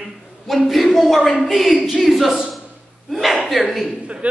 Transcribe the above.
When people were in need, Jesus met their need.